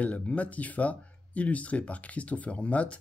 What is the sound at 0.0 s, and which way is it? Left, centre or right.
Speech, left.